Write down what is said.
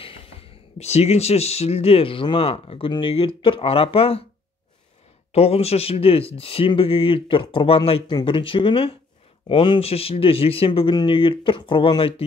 8 шілде жұма күніне келіп тұр, Арапа. 9 шілде сенбіге келіп тұр, Құрбан айттың бірінші күні. 10 шілде жексенбі күніне келіп тұр, Құрбан айттың.